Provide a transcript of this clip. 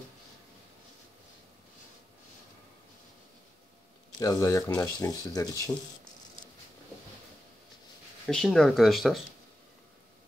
Biraz daha yakınlaştırayım sizler için. Ve şimdi arkadaşlar.